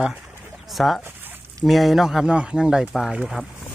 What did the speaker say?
สะเมียเนาะครับเนาะยังได้ปลาอยู่ครับ